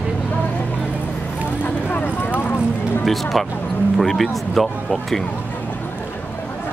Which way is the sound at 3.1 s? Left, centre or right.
Centre.